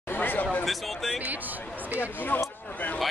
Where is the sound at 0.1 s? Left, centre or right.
Left.